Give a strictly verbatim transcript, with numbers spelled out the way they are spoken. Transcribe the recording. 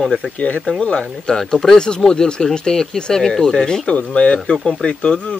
Essa aqui é retangular, né? Tá, então para esses modelos que a gente tem aqui servem todos. é, Servem todos, mas é porque eu comprei todos.